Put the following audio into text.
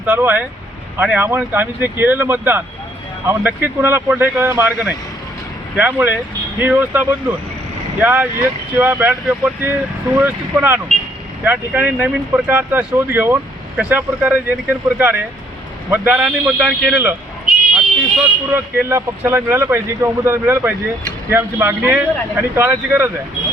चालू आहे आणि आम्ही जे केलेलं मतदान आम्हाला नक्की कुणाला पडलं हे कळायला मार्ग नाही. त्यामुळे ही व्यवस्था बदलून या एक शिवाय बॅलेट पेपरची सुव्यवस्थितपणा आणून त्या ठिकाणी नवीन प्रकारचा शोध घेऊन कशा प्रकारे जेनकेन प्रकारे मतदारांनी मतदान केलेलं आत्मविश्वासपूर्वक केलेल्या पक्षाला मिळालं पाहिजे किंवा उमेदवाराला मिळालं पाहिजे, ही आमची मागणी आहे आणि काळाची गरज आहे.